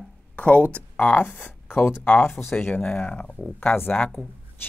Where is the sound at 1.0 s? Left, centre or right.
Left.